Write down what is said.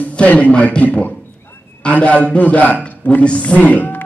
Defending my people. And I'll do that with zeal.